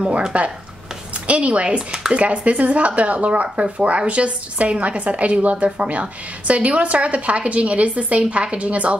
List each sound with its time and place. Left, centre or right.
0.0 s a woman's voice: right